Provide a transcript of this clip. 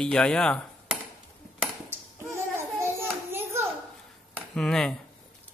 Γιαγιά. Ναι.